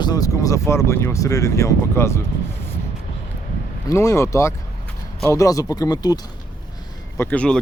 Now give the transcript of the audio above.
В заводському зафарбленні, ось релінг я вам показую. Ну і отак. А одразу, поки ми тут, покажу.